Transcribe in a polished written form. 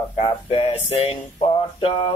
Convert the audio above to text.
Kabeh sing padha.